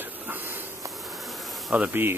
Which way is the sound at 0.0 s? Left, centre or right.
Right.